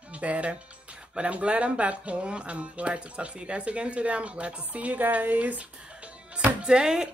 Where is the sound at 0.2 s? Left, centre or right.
Right.